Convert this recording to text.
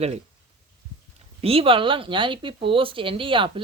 ഈ വള്ളം ഞാനിപ്പോൾ ഈ പോസ്റ്റ് എന്റെ ഈ.